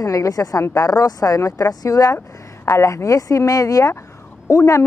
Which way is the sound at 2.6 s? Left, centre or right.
Left.